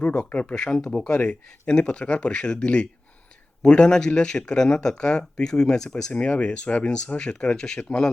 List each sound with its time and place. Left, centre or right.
0.0 s speech: left
0.5 s speech: left
6.1 s speech: left